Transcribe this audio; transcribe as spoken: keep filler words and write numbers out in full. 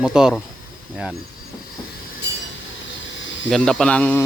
Motor. Ayan. Ganda pa ng